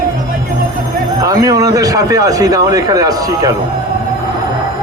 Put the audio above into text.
আমি ওনাদের সাথে আছি, না হলে এখানে আসছি কেন?